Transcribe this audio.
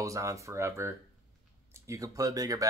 Goes on forever. You could put a bigger